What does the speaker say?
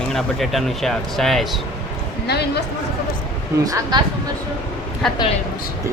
રીંગણા બટેટાનું શાક, સાસ. નવીન વસ્તુ શું ખબર છે? આ કાચું મરચું, આ તળેલું મરચું.